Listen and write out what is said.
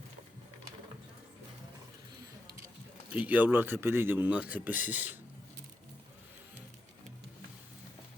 İlk yavrular tepeliydi, bunlar tepesiz.